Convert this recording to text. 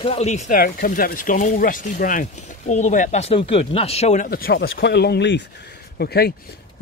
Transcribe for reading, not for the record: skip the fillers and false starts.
That leaf there, it comes up, it's gone all rusty brown all the way up. That's no good, and that's showing at the top. That's quite a long leaf, okay?